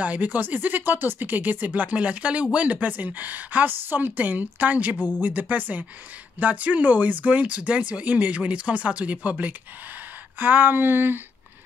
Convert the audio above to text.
Because it's difficult to speak against a blackmailer, especially when the person has something tangible with the person that you know is going to dent your image when it comes out to the public.